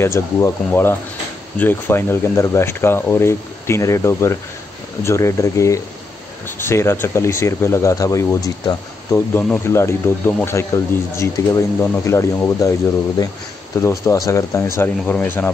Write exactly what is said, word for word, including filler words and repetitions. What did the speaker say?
जग्गू हाकम वाला जो एक फाइनल के अंदर बेस्ट का और एक तीन रेडों पर जो रेडर के शेरा चकली शेर पे लगा था भाई वो जीता। तो दोनों खिलाड़ी दो दो मोटरसाइकिल जीत गए भाई। इन दोनों खिलाड़ियों को बधाई जरूर दें। तो दोस्तों आशा करता हूँ सारी इन्फॉर्मेशन आप।